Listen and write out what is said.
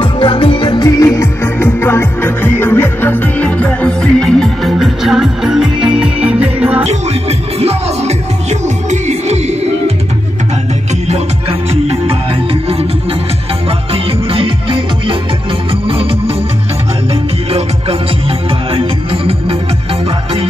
Lang ya phi, u pait ka Khliehriat constituency, kyrchan tylli deiwa. UDP, long live UDP. Ale ki lok kam chi payu, party UDP u ya kyntu. Ale ki lok kam chi payu, party